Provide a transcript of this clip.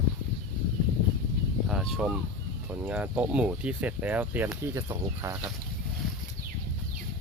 พาชมผลงานโต๊ะหมู่ที่เสร็จแล้วเตรียมที่จะส่งลูกค้าครับ